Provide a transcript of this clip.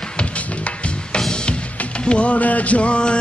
Wanna join?